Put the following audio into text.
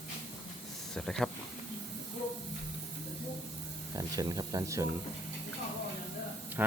เสร็จแล้วครับ จานเฉินครับจานเฉิน